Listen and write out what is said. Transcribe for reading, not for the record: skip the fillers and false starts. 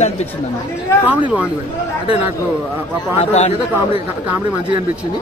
అనిపించింది? కామెడీ బాగుంది భయ్. అంటే నాకు ఆ పాట అయితే కామెడీ మంచిగా అనిపించింది.